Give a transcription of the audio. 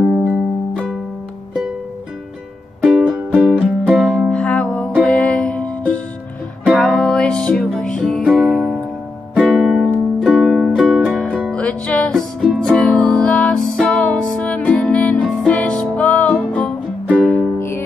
How I wish you were here. We're just two lost souls swimming in a fishbowl.